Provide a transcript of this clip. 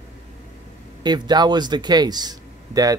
If that was the case, that